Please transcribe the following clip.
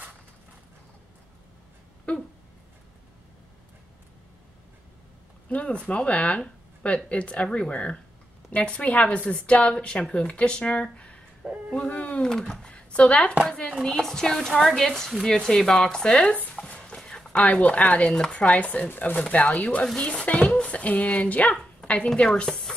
Ooh. It doesn't smell bad, but it's everywhere. Next we have is this Dove shampoo and conditioner. Woohoo! So that was in these two Target beauty boxes. I will add in the price of the value of these things. And yeah, I think they were